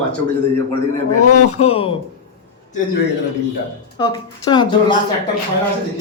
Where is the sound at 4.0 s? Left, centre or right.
Centre.